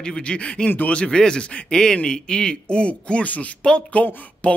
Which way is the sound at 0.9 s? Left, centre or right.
Left.